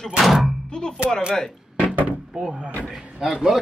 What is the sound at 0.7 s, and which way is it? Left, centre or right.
Music, centre.